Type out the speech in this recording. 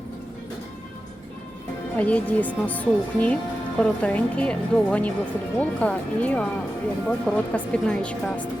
А є дійсно сукні, коротенькі, довга ніби футболка і якби коротка спідничка.